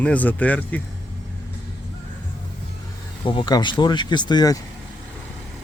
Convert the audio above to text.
Не затерті. По бокам шторочки стоять.